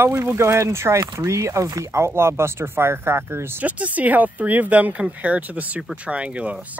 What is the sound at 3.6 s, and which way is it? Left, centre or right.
Speech, centre.